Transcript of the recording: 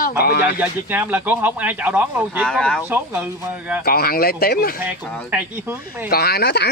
Mà bây giờ Việt Nam là cũng không ai chào đón luôn, chỉ có một số người mà còn thằng Lê Tím cùng phe chí hướng. Còn hai nói thẳng.